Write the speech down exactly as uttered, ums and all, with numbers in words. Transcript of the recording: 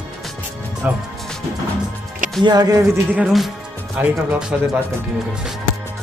आओ, ये आ गया अभी दीदी का रूम। आगे का ब्लॉग थोड़ा देर बाद कंटिन्यू करते हैं।